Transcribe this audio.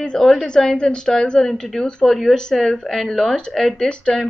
These all designs and styles are introduced for yourself and launched at this time.